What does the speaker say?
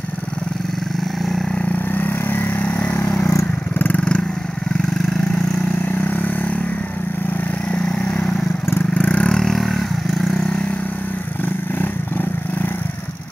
(no speech)